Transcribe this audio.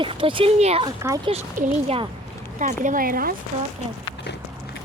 Кто сильнее, Акакиш или я? Так, давай, раз, два, три.